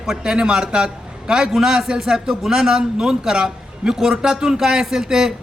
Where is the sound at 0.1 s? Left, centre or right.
Centre.